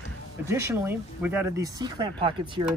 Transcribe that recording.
Additionally, we've added these C-clamp pockets here.